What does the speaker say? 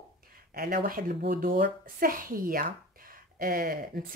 على واحد البذور صحية.